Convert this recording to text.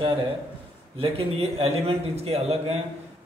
है, लेकिन ये एलिमेंट इसके अलग हैं।